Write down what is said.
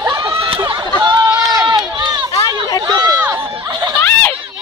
You can do it.